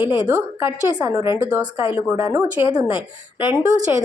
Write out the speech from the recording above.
లేదు, కట్ చేశాను. రెండు దోసకాయలు కూడాను చేదున్నాయి, రెండు చేదు.